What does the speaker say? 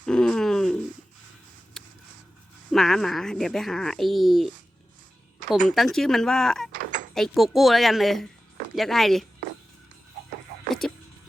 หมาหมา เดี๋ยวไปหาไอ ผมตั้งชื่อมันว่า ไอโกโก้แล้วกันเลยเรียกง่ายดิ เอ้ยจิ๊บ